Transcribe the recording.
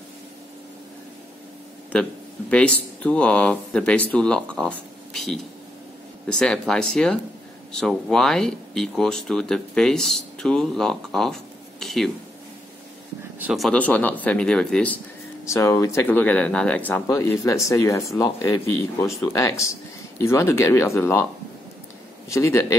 The base 2 of the base 2 log of p. The same applies here. So y equals to the base 2 log of q. So for those who are not familiar with this, so we take a look at another example. If let's say you have log AB equals to x, if you want to get rid of the log, actually the